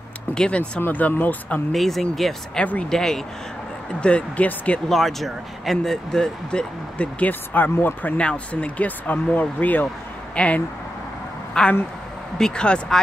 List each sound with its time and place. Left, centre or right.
0.3 s speech: centre
1.7 s speech: centre
2.6 s speech: centre
2.9 s speech: centre
4.0 s speech: centre
4.8 s speech: centre; by 8.1 s left
8.2 s speech: centre